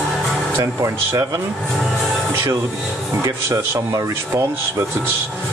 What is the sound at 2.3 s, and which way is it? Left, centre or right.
Speech, right.